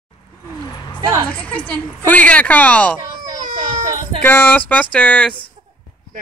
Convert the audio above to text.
Stella, look at Kristen. Who are you gonna call? Stella, Stella, Stella, Stella, Stella. Ghostbusters.